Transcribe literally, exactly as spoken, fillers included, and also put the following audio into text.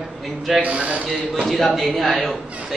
Interact, मतलब कि कोई चीज़ आप देने आए हो।